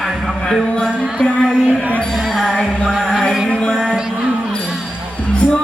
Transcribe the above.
ดวงใจจะได้หมายมัน